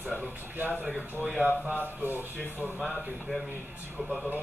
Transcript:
Lo psichiatra che poi si è formato in termini psicopatologici.